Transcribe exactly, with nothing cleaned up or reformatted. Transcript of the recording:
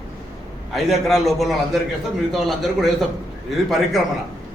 ఐదు ఎకరాల లోపల వాళ్ళందరికీ వేస్తాం, మిగతా వాళ్ళందరికీ కూడా వేస్తాం. ఇది పరిక్రమణ.